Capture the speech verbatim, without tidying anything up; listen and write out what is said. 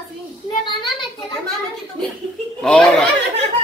Le van a meter la mano. No, la...